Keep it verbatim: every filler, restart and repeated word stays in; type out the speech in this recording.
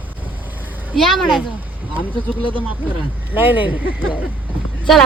या म्हणायचं. आमचं चुकलं तर माफ करा. नाही नाही नाही. चला.